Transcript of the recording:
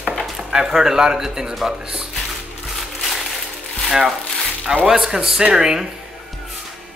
I've heard a lot of good things about this. Now, I was considering